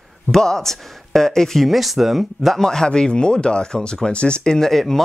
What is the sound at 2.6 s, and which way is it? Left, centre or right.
Speech, centre.